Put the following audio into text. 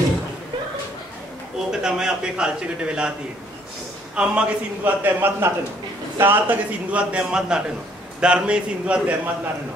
ඕක තමයි අපේ කල්චර් එකට වෙලා තියෙන්නේ. අම්මගේ සින්දුවක් දැම්මත් නටනවා. තාත්තගේ සින්දුවක් දැම්මත් නටනවා. ධර්මයේ සින්දුවක් දැම්මත් නටනවා.